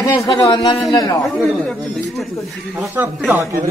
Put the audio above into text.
വന്നാലുണ്ടല്ലോ.